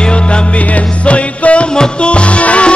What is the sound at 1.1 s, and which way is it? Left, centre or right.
Music, left.